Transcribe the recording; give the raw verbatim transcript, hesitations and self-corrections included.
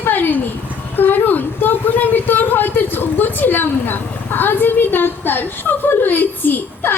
পারিনি, কারণ তখন আমি তোর হয়তো যোগ্য ছিলাম না। আজ আমি ডাক্তার, সফল হয়েছি। তাই।